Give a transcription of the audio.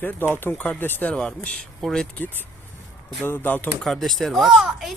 Dalton kardeşler varmış. Bu Red Kit. Burada da Dalton kardeşler var.